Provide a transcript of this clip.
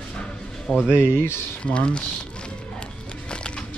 Or these ones.